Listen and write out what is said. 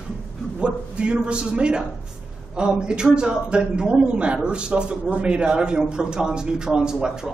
what the universe is made out of. It turns out that normal matter, stuff that we're made out of, you know, protons, neutrons, electrons,